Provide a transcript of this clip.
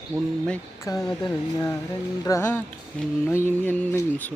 உண்மை காதல் யாரென்றால் உன்னையும் என்னையும்.